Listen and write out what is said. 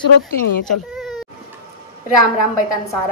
रोती नहीं है, चल। राम राम भाई तन सारा।